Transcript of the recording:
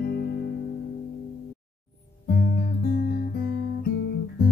(no speech)